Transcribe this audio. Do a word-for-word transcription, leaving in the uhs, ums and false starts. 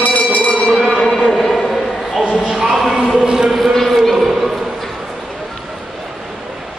Als een schaduw volgt hem.